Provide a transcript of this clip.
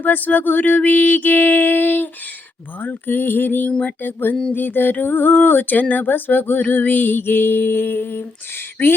ಬಸವ ಗುರುವಿಗೆ. ಬಾಲ್ಕಿ ಹಿರಿಮಠಕ್ಕೆ ಬಂದಿದರು ಚನ್ನಬಸವ ಗುರುವಿಗೆ.